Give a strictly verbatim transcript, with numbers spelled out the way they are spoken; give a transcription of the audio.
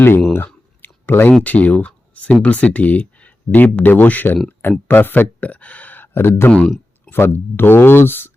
Plaintive simplicity, deep devotion, and perfect rhythm for those.